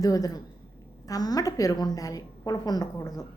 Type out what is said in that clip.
దోదనం కమ్మటి పెరుగు ఉండాలి, పులుపు ఉండకూడదు.